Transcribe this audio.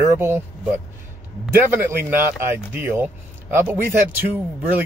But definitely not ideal. But we've had two really